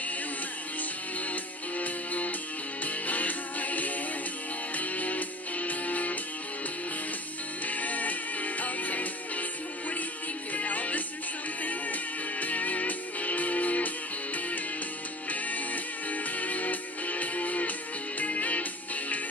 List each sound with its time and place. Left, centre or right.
1.2 s music: left
7.6 s music: left